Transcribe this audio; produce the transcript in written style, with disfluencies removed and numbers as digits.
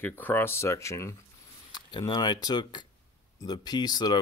A cross section, and then I took the piece that I